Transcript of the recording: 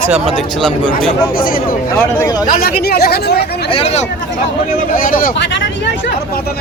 আমরা দেখছিলাম গরুটি।